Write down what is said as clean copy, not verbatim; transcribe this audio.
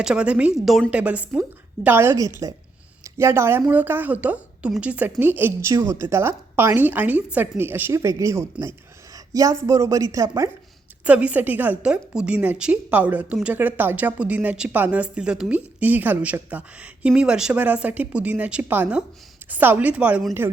याच्यामध्ये मी 2 टेबलस्पून डाळं घेतलं आहे. या डाळ्यामुळं काय होतं, तुमची चटणी एकजीव होते, त्याला पाणी आणि चटणी अशी वेगळी होत नाही. याचबरोबर इथे आपण चवीसाठी घालतोय पुदिन्याची पावडर. तुमच्याकडे ताज्या पुदिन्याची पानं असतील तर तुम्ही तीही घालू शकता. ही मी वर्षभरासाठी पुदिन्याची पानं सावलीत वाळवून ठेवली.